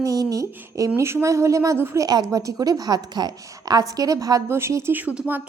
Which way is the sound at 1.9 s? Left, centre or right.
Right.